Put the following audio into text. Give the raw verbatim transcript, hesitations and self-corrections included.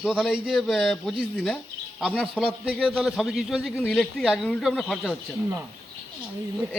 তো তাহলে এই যে পঁচিশ দিনে আপনার সোলার থেকে তাহলে সবই কিছু চলছে, কিন্তু ইলেকট্রিক এক ইউনিটও আপনার খরচা হচ্ছে না। না, আমি।